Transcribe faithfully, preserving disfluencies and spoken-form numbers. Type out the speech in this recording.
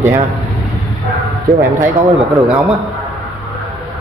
Chị ha. Chứ mà em thấy có một cái đường ống á.